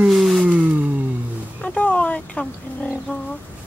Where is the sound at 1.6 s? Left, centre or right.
Centre.